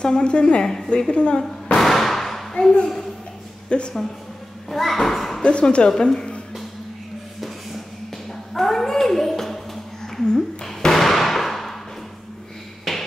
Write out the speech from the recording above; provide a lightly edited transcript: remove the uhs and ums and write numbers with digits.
Someone's in there. Leave it alone. I know. This one. What? This one's open. Oh, no. Mm-hmm.